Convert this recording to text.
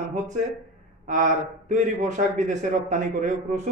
হচ্ছে। আর তৈরি পোশাক বিদেশে রপ্তানি করেও প্রচুর।